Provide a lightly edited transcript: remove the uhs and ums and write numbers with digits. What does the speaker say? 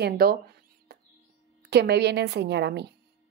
¿Qué me viene a enseñar a mí?